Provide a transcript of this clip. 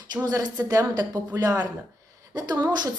Чому зараз ця тема так популярна? Не тому, що